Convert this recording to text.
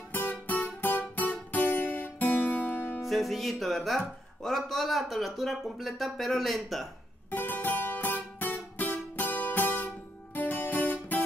Sencillito, ¿verdad? Ahora toda la tablatura completa, pero lenta.